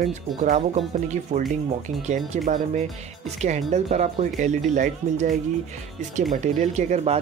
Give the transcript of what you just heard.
Friends, उकरावो company की folding walking can के बारे में, इसके हैंडल पर आपको एक LED light मिल जाएगी। इसके मटेरियल की अगर बात